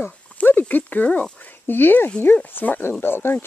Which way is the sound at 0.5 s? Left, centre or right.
Left.